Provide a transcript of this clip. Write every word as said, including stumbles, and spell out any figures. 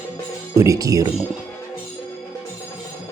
ഒരുക്കിയിരുന്നു.